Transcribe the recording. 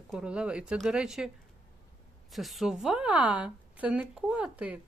Королева. І це, до речі, це сова, це не котик.